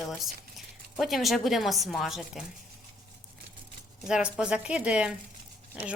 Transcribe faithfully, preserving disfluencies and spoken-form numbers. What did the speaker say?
Потім вже будемо смажити. Зараз позакидуємо.